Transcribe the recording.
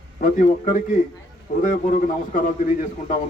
ప్రతి ఒక్కరికి హృదయపూర్వక నమస్కారాలు తెలియజేసుకుంటా.